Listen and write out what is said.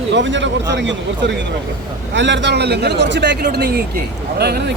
Robin ചേട്ടാ, കുറച്ചിറങ്ങി, കുറച്ചിറങ്ങി. എല്ലായിടത്താണല്ലോ. നിങ്ങൾ കുറച്ച് ബാക്കിലോട്ട് നീങ്ങിക്കേ.